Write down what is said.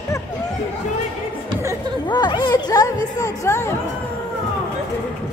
Yeah, hey, drive, he said drive.